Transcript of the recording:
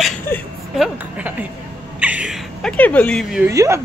Stop crying. I can't believe you. You have